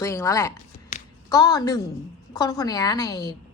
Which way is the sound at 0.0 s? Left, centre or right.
Centre.